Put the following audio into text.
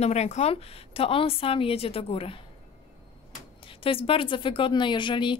Ręką, to on sam jedzie do góry. To jest bardzo wygodne, jeżeli